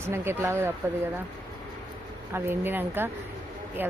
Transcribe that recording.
వచ్చినాక ఎట్లాగో తప్పదు కదా. అవి ఎండినాక.